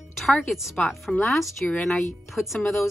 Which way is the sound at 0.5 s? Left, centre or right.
Centre.